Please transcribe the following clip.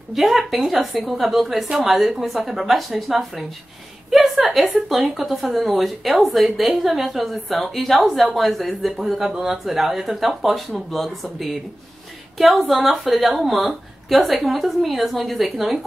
De repente, assim, quando o cabelo cresceu mais, ele começou a quebrar bastante na frente. E esse tônico que eu tô fazendo hoje, eu usei desde a minha transição e já usei algumas vezes depois do cabelo natural. Eu tenho até um post no blog sobre ele, que é usando a folha de alumã, que eu sei que muitas meninas vão dizer que não